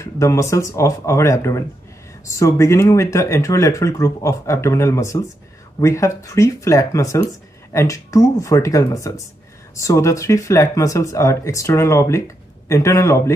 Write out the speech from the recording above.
The muscles of our abdomen. So beginning with the anterolateral group of abdominal muscles, we have three flat muscles and two vertical muscles. So the three flat muscles are external oblique, internal oblique.